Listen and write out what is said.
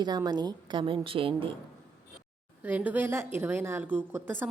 శ్రీరామ్ అని కమెంట్ చేయండి. 2024 కొత్త.